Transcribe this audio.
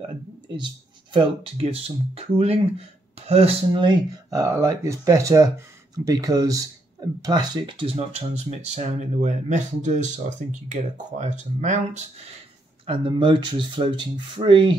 is felt to give some cooling. Personally, I like this better because plastic does not transmit sound in the way that metal does, so I think you get a quieter mount, and the motor is floating free.